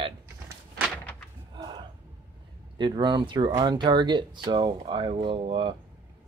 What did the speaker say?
Did run them through OnTarget, so I will.